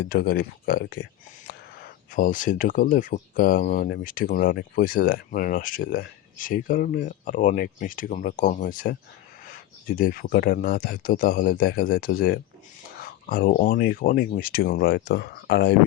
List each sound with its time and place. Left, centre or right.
0.1 s speech: left